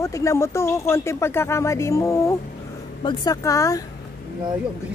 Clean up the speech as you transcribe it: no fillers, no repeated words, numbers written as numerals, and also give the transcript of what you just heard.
Oh, tignan mo to, konting pagkakamali mo. Bagsak ka. Ang layo, ang bilis.